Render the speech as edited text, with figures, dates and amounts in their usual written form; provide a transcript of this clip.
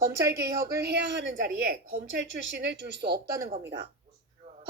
검찰개혁을 해야 하는 자리에 검찰 출신을 둘 수 없다는 겁니다.